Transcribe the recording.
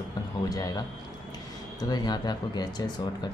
Open हो जाएगा। तो गाइस यहाँ पे आपको गेस्चर शॉर्टकट।